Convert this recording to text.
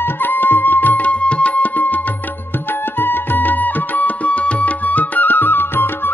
(no speech)